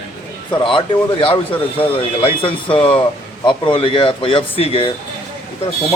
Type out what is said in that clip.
Sir, RTOದಲ್ಲಿ ಯಾವ ವಿಚಾರ sir? ಈಗ ಲೈಸೆನ್ಸ್ ಅಪ್ರೂವಲಿಗೆ ಅಥವಾ FCಗೆ ಈ ಥರ ಸುಮಾರು.